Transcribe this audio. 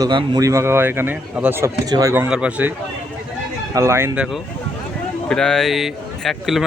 দোকান, মুড়ি মাখা হয় এখানে, আদার সব কিছু হয় গঙ্গার পাশেই। আর লাইন দেখো, প্রায় 1 কিলোমিটার।